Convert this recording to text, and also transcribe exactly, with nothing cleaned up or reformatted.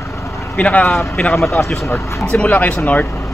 Pinaka, pinakamataas nyo sa north. Simula kayo sa north.